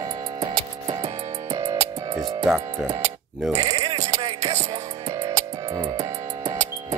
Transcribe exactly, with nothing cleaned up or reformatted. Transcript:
It's Doctor New. Energy made this one. Mm.